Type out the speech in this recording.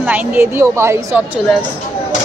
Line দিয়ে দিয়ে ও ভাই সব চলে আসে।